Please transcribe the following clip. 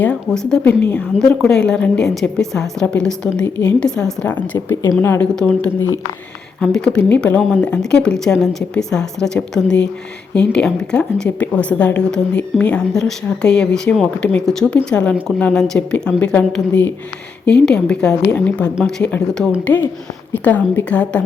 వసుధ పిన్ని అందరూ కూడా ఇలా రండి అని చెప్పి సహస్ర పిలుస్తుంది. ఏంటి సహస్ర అని చెప్పి యమున అడుగుతూ ఉంటుంది. అంబిక పిన్ని పిలవమంది, అందుకే పిలిచానని చెప్పి సహస్ర చెప్తుంది. ఏంటి అంబిక అని చెప్పి వసుధ అడుగుతుంది. మీ అందరూ షాక్ అయ్యే విషయం ఒకటి మీకు చూపించాలనుకున్నానని చెప్పి అంబిక అంటుంది. ఏంటి అంబిక అది అని పద్మాక్షి అడుగుతూ ఉంటే ఇక అంబిక తన